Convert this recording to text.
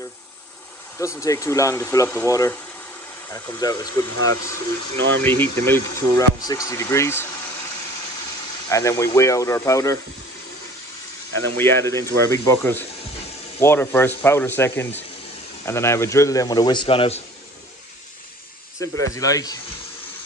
It doesn't take too long to fill up the water, and it comes out as good and hot. We normally heat the milk to around 60 degrees, and then we weigh out our powder, and then we add it into our big bucket. Water first, powder second, and then I have a drill then with a whisk on it. Simple as you like.